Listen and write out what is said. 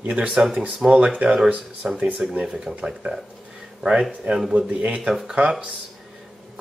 Either something small like that or something significant like that, right? And with the Eight of Cups,